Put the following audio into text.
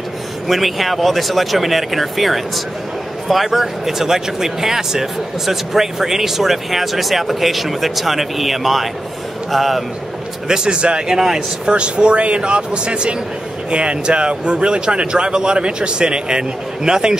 When we have all this electromagnetic interference. Fiber, it's electrically passive, so it's great for any sort of hazardous application with a ton of EMI. This is NI's first foray into optical sensing, and we're really trying to drive a lot of interest in it, and nothing